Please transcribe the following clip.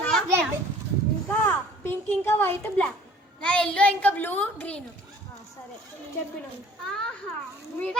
Red. ఇంకా pink, ఇంకా white, black. నా ఎల్లో ఇంకా బ్లూ, గ్రీన్. సరే, చెప్పిన. మీరు.